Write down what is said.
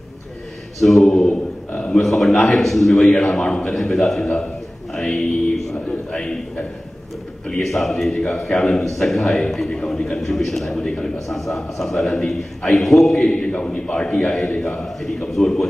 سو مون کي خبر ناهي ته سنڌ ۾ وري اهڙا ماڻهو ڪڏهن پيدا ٿيندا ۽ پليجي صاحب جي جيڪا خيالن جي سگهه آهي ۽ جيڪا ان جي ڪنٽريبيوشن آهي، منهنجي خيال ۾ اسان سان رهندي. I hope ڪي جيڪا ان جي پارٽي آهي، جيڪا ايڏي ڪمزور ڪونهي.